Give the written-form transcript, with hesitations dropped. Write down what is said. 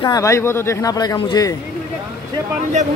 कहाँ है भाई, वो तो देखना पड़ेगा मुझे।